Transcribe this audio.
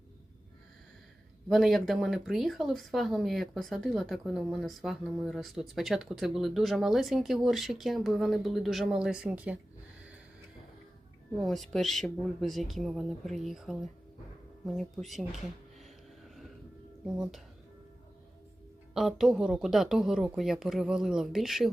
Вони як до мене приїхали в сфагнум, я як посадила, так вони в мене сфагнуму і ростуть. Спочатку це були дуже малесенькі горщики, бо вони були дуже малесенькі. Ну, ось перші бульби, з якими вони приїхали. Мені пусінькі. От. А того року, да, того року я перевалила в більший.